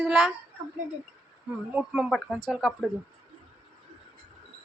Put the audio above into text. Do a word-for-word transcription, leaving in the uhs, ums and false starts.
तुला? कपडे धुते. हं, उठ मग पटकन, चल कपडे धु.